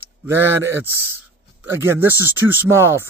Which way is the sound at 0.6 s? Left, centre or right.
Centre.